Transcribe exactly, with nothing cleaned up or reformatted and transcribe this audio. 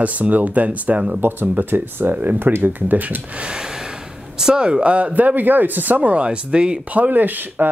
Has some little dents down at the bottom, but it's uh, in pretty good condition. So uh, there we go. To summarise, the Polish uh,